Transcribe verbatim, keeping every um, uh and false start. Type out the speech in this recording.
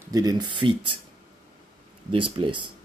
didn't fit this place.